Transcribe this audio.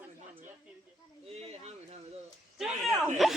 ચૂપ રહ્યો.